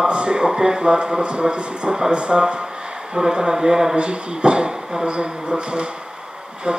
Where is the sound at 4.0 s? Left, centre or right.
Right.